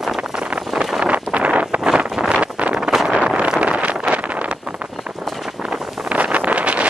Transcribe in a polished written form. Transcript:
(no speech)